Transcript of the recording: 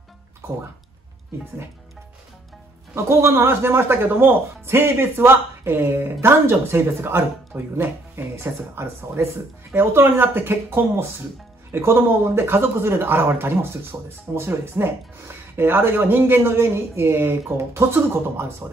睾丸。いいですね。睾丸の話出ましたけども、性別は、男女の性別があるというね、説があるそうです。大人になって結婚もする。子供を産んで家族連れで現れたりもするそうです。面白いですね。あるいは人間の上に、こう、嫁ぐこともあるそうです。